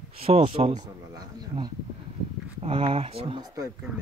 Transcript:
Sosol. Sosol la.